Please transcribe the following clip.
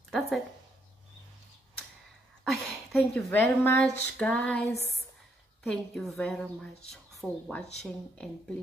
That's it. Okay, thank you very much, guys. Thank you very much for watching, and please.